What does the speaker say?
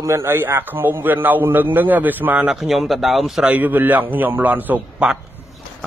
មានអីអាខ្មុំវានៅនឹងហ្នឹងវាស្មានថាខ្ញុំទៅដើមស្រីវាលៀងខ្ញុំលន់សុបបាត់។